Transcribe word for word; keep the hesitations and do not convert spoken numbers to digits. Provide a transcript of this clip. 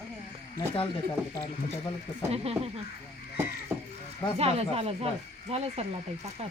नाही, चालते चालते, काय नाही, टेबलच कसं आहे. बस. बस, बस, झालं. झालं झालं झालं सरला ताई, टाका.